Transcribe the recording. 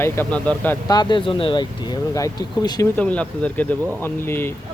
Bike আপনার দরকার তাদের জন্য বাইকটি, এবং গাড়িটি খুবই সীমিত মূল্যে আপনাদেরকে দেবো, অনলি।